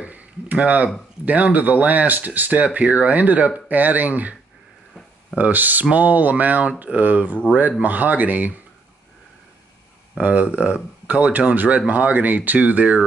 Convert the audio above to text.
Down to the last step here, I ended up adding a small amount of red mahogany, Colortone's red mahogany, to their